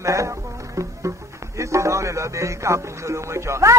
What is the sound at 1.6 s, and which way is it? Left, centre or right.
Speech, right.